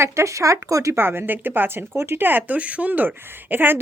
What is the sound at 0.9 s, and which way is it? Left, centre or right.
Speech, right.